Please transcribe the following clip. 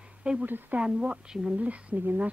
Able to stand watching and listening in that